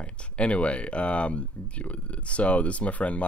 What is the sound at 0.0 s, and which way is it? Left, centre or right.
Speech, centre.